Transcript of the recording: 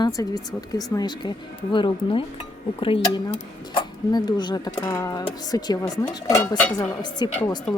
15% знижки. Виробник Україна. Не дуже така суттєва знижка, я би сказала, ось ці просто.